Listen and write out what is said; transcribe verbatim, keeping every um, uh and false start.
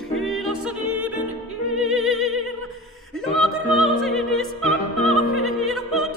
Hélas neben ihr lag Rosines Anna.